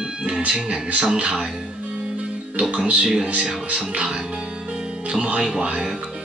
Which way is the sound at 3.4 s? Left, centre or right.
Centre.